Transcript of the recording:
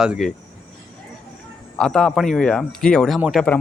घे. आता आपण येऊया की एवढ्या मोठ्या प्रमाणात.